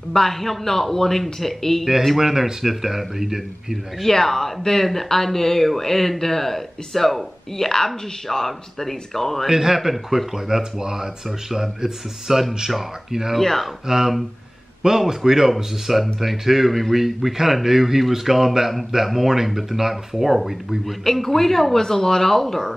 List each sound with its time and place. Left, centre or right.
0.1 s speech: centre
2.1 s speech: centre
4.0 s speech: centre
9.5 s speech: centre
13.4 s speech: centre
13.8 s speech: centre
15.5 s speech: centre
21.0 s speech: centre